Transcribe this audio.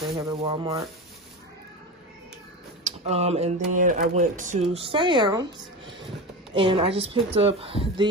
They have at Walmart. And then I went to Sam's and I just picked up